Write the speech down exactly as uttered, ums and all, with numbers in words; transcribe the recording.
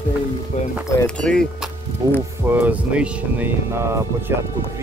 Цей Б М П три був е, знищений на початку.